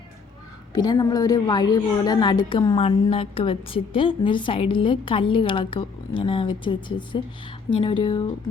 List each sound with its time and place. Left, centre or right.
0.7 s a woman's voice: centre